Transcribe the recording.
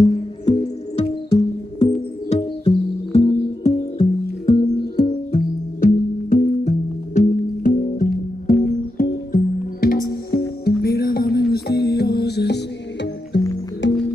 Mirada misteriosas.